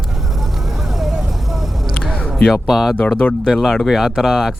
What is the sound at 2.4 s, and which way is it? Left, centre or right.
Speech, centre.